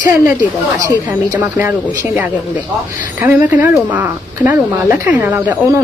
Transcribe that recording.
ချက်လက်တွေပေါ်မှာအခြေခံပြီးကျွန်မခင်ဗျားတို့ကိုရှင်းပြခဲ့ဖူးတယ်။ဒါပေမဲ့ခင်ဗျားတို့မှာလက်ခံရလောက်တဲ့ဦးနှောက်။